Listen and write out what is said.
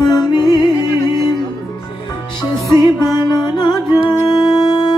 לפעמים שסיבה לא נודעת.